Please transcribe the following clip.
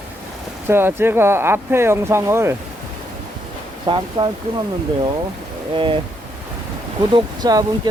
자, 제가 앞에 영상을 잠깐 끊었는데요. 예, 구독자분께서